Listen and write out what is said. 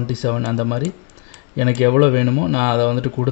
27 அந்த மாதிரி எனக்கு எவ்வளோ வேணுமோ நான் அதை வந்துட்டு.